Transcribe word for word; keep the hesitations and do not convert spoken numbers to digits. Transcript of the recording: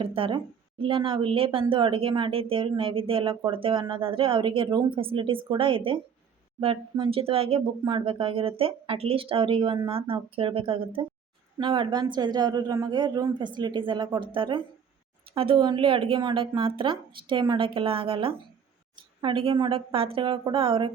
ಇರ್ತಾರೆ. ಇಲ್ಲ, ನಾವು ಇಲ್ಲೇ ಬಂದು ಅಡುಗೆ ಮಾಡಿ ದೇವ್ರಿಗೆ ನೈವೇದ್ಯ ಎಲ್ಲ ಕೊಡ್ತೇವೆ ಅನ್ನೋದಾದರೆ ಅವರಿಗೆ ರೂಮ್ ಫೆಸಿಲಿಟೀಸ್ ಕೂಡ ಇದೆ. ಬಟ್ ಮುಂಚಿತವಾಗಿ ಬುಕ್ ಮಾಡಬೇಕಾಗಿರುತ್ತೆ. ಅಟ್ಲೀಸ್ಟ್ ಅವರಿಗೆ ಒಂದು ಮಾತು ನಾವು ಕೇಳಬೇಕಾಗುತ್ತೆ. ನಾವು ಅಡ್ವಾನ್ಸ್ ಹೇಳಿದ್ರೆ ಅವರು ನಮಗೆ ರೂಮ್ ಫೆಸಿಲಿಟೀಸ್ ಎಲ್ಲ ಕೊಡ್ತಾರೆ. ಅದು ಓನ್ಲಿ ಅಡುಗೆ ಮಾಡೋಕ್ಕೆ ಮಾತ್ರ, ಸ್ಟೇ ಮಾಡೋಕ್ಕೆಲ್ಲ ಆಗಲ್ಲ. ಅಡುಗೆ ಮಾಡೋಕ್ಕೆ ಪಾತ್ರೆಗಳು ಕೂಡ ಅವರೇ.